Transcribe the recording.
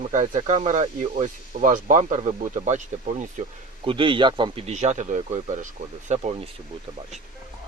Вмикається камера, і ось ваш бампер, ви будете бачити повністю, куди і як вам під'їжджати, до якої перешкоди. Все повністю будете бачити.